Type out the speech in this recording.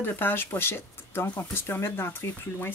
De page pochette, donc on peut se permettre d'entrer plus loin.